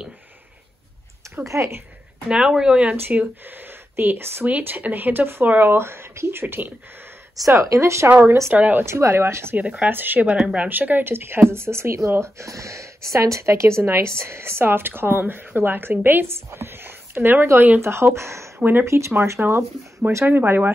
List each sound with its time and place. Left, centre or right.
1.4 s speech: right
2.2 s speech: centre
3.4 s speech: right
4.5 s speech: right
7.6 s speech: right
8.1 s speech: right
8.8 s speech: right
9.6 s speech: right
9.8 s speech: right
10.2 s speech: centre
10.7 s speech: right
18.6 s speech: right
18.9 s speech: right
20.2 s speech: right